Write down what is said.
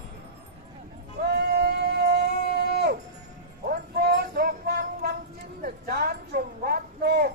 Oh! Hon po song wang wang chin na chan song wat no.